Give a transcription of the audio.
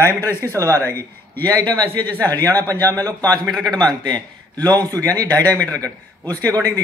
2.5 metre इसकी सलवार आएगी। ये आइटम ऐसी है जैसे हरियाणा पंजाब में लोग 5 मीटर कट मांगते हैं लॉन्ग सूट, यानी 2.5-2.5 मीटर कट, उसके अकॉर्डिंग।